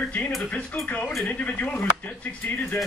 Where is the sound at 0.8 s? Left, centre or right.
Left.